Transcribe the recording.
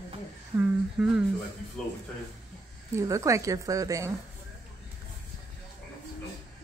Mm-hmm. Feel like you floating, Taylor? You look like you're floating.